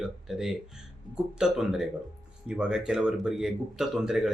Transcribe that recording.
ಇರುತ್ತದೆ. ಗುಪ್ತ ತೊಂದರೆಗಳು, ಇವಾಗ ಕೆಲವೊಬ್ಬರಿಗೆ ಗುಪ್ತ ತೊಂದರೆಗಳು.